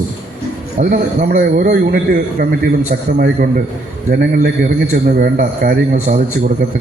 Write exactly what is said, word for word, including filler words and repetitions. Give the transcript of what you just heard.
അതിന് നമ്മുടെ ഓരോ യൂണിറ്റ് കമ്മിറ്റികളും ശക്തമായിക്കൊണ്ട് ജനങ്ങളിലേക്ക് ഇറങ്ങിച്ചെന്ന് വേണ്ട കാര്യങ്ങൾ സാധിച്ചു കൊടുക്കത്തക്ക.